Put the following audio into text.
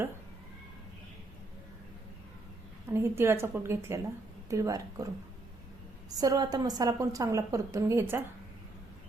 आणि ही तिळाचा कूट घेतलेला, तीळ बारीक करून. सर्व आता मसाला पण चांगला परतून घ्यायचा.